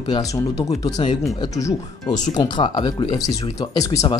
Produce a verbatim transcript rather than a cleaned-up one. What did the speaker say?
Opération. Notons que Tosin Aiyegun est toujours sous contrat avec le F C Zurich. Est-ce que ça va